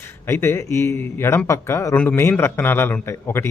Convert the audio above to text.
అయితే ఈ ఎడం పక్క రెండు మెయిన్ రక్తనాళాలు ఉంటాయి. ఒకటి